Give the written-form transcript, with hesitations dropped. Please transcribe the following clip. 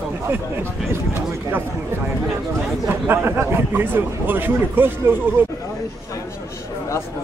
Wieso? War die Schule kostenlos oder?